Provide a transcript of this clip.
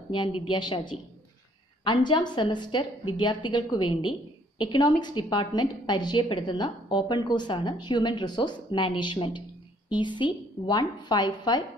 ഞാൻ വിദ്യാ ഷാജി. അഞ്ചാം സെമസ്റ്റർ വിദ്യാർത്ഥികൾക്കു വേണ്ടി എക്കണോമിക്സ് ഡിപ്പാർട്ട്മെന്റ് പരിചയപ്പെടുത്തുന്ന ഓപ്പൺ കോഴ്സാണ് human resource management EC 155.